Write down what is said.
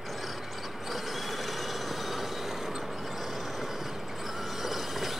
(no speech)